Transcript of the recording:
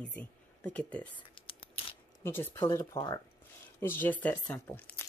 Easy. Look at this. You just pull it apart. It's just that simple.